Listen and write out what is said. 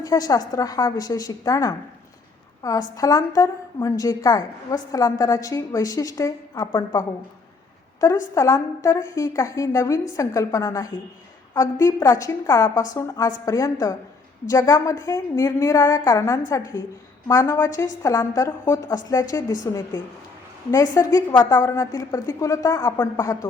लोकसंख्याशास्त्र हा विषय शिकताना स्थलांतर म्हणजे काय व स्थलांतराची वैशिष्ट्ये आपण पाहू. तर स्थलांतर ही काही नवीन संकल्पना नाही. अगदी प्राचीन काळापासून आजपर्यंत जगामध्ये निरनिराळ्या कारणांसाठी मानवाचे स्थलांतर होत असल्याचे दिसून येते. नैसर्गिक वातावरणातील प्रतिकूलता आपण पाहतो.